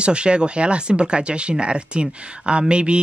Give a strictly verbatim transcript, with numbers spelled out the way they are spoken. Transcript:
Soo sheega waxyaalaha simpleka aad jeceshiina aragtiin, maybe.